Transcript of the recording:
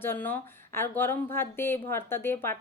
জন্য। আর গরম ভাত দিয়ে ভর্তা দিয়ে।